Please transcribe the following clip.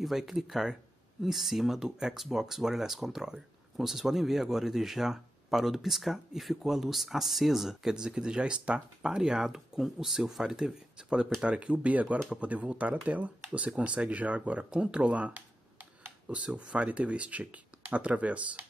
E vai clicar em cima do Xbox Wireless Controller. Como vocês podem ver, agora ele já parou de piscar e ficou a luz acesa. Quer dizer que ele já está pareado com o seu Fire TV. Você pode apertar aqui o B agora para poder voltar à tela. Você consegue já agora controlar o seu Fire TV Stick através